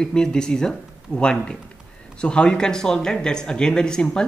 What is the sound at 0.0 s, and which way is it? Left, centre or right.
Speech, centre.